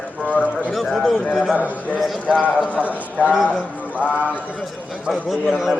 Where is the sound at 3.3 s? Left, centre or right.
Centre.